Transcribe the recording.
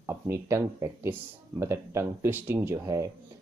अपनी टंग प्रैक्टिस मतलब टंग ट्विस्टिंग जो है।